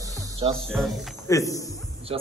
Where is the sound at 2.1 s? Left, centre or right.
Centre.